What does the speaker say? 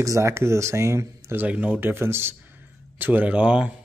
Exactly the same. There's like no difference to it at all.